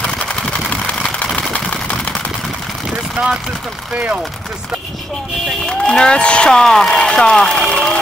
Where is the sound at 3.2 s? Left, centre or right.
Right.